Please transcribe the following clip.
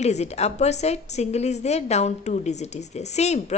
Digit, upper side single is there, down 2 digit is there. Same.